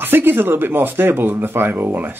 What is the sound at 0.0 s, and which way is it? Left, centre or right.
Speech, right.